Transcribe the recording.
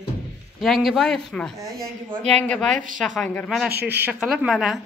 Yangiboyevmi? Ha, Yangiboyev. Yangiboyev Jahongir mana shu ishni qilib, mana.